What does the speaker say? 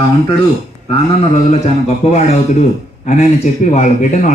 ఉంటాడు, రానున్న రోజుల్లో చాలా గొప్పవాడు అవుతాడు అని చెప్పి వాళ్ళ బిడ్డను.